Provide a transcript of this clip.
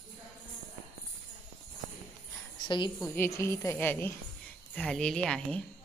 सगळी पूजेची ही तयारी झालेली आहे.